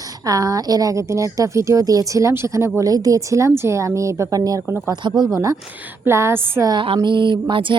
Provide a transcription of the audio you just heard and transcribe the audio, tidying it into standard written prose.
এর আগের দিনে একটা ভিডিও দিয়েছিলাম, সেখানে বলেই দিয়েছিলাম যে আমি এই ব্যাপার নিয়ে আর কোনো কথা বলবো না। প্লাস আমি মাঝে